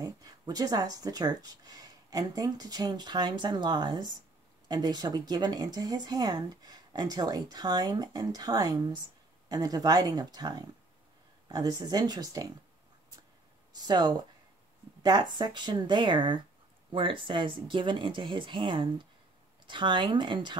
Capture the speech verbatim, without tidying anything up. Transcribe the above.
Which is us, the church, and think to change times and laws, and they shall be given into his hand until a time and times and the dividing of time. Now this is interesting. So that section there where it says given into his hand, time and